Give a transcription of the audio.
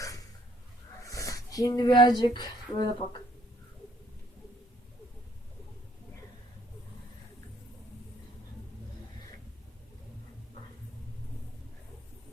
Şimdi birazcık böyle bak.